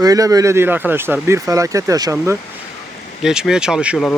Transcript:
Öyle böyle değil arkadaşlar. Bir felaket yaşandı. Geçmeye çalışıyorlar.